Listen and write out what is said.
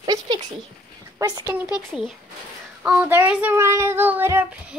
Where's Pixie? Where's Skinny Pixie? Oh, there's the run of the litter.